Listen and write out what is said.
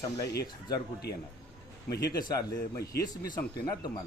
आसामला 1000 कोटी येणार. मग हे कसं आलं? मग हेच मी सांगतोय ना तुम्हाला.